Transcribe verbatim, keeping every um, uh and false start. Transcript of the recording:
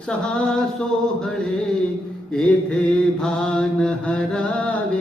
सहा सोहळे येथे भान हरावे.